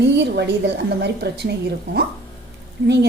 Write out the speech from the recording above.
நீர் வடிதல் அந்த மாதிரி பிரச்சனை இருக்கும். நீங்கள்